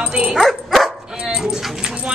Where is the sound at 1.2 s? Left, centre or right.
Centre.